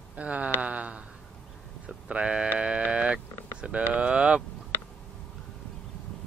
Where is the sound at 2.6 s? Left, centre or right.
Centre.